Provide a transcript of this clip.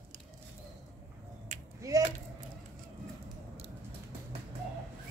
Vive.